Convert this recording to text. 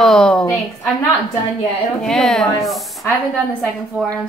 Thanks. I'm not done yet. It'll be a while. I haven't done the second floor. And I'm